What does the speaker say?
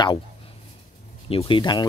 Đầu. Nhiều khi đăng.